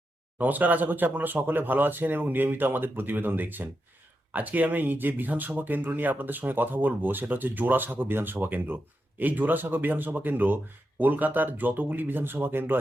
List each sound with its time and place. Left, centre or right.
0.3 s speech: right